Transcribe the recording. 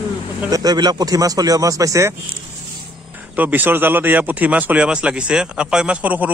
তো এইবিলাক পুঠি মাছ, খলিহা মাছ পাইছে। তো বিচৰ জালত এয়া পুঠি মাছ, খলিহা মাছ লাগিছে আৰু কাৱৈ মাছ সৰু সৰু।